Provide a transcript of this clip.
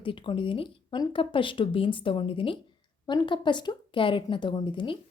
ಇಟ್ಕೊಂಡಿದ್ದೀನಿ. 1 ಕಪ್ಪಷ್ಟು ಬೀನ್ಸ್ ತೊಗೊಂಡಿದ್ದೀನಿ. 1 ಕಪ್ಪಷ್ಟು ಕ್ಯಾರೆಟ್ನ ತೊಗೊಂಡಿದ್ದೀನಿ.